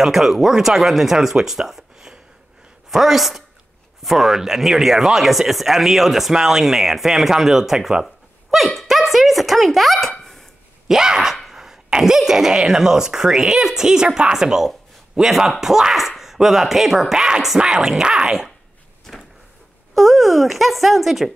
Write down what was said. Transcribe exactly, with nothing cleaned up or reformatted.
Okay, we're gonna talk about Nintendo Switch stuff. First, for near the end of August, it's Emio the Smiling Man, Famicom Detective Club. Wait, that series is coming back? Yeah! And they did it in the most creative teaser possible. With a plas- with a paper bag smiling guy. Ooh, that sounds interesting.